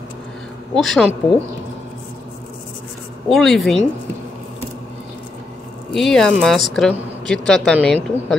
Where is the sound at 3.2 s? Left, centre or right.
Centre.